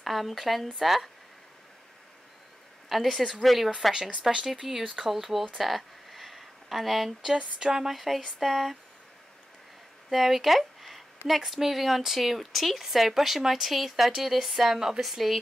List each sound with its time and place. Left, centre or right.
0.0 s speech: centre
2.9 s speech: centre
5.6 s a sound: centre
7.7 s speech: centre
10.1 s a woman's voice: centre